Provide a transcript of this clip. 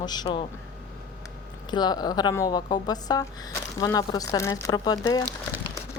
Що кілограмова ковбаса, вона просто не пропаде.